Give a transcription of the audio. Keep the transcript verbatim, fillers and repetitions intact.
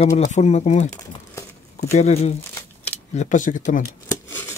Hagamos la forma como es, copiar el, el espacio que está mal.